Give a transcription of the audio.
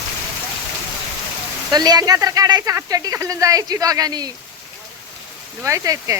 तो लेंगा तर काढायचा, हापचटी घालून जायची दोघांनी. धुवायचं आहेत काय?